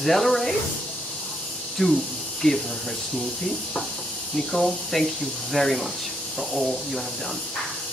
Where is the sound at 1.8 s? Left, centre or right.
Centre.